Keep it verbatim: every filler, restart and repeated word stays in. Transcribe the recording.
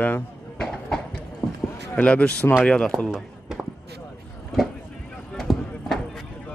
Elə bir snaryad atırlar.